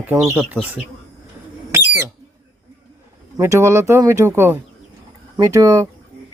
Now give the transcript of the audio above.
কেমন করতেছে দেখছো? মিঠু বলো তো, মিঠু কই? মিঠু।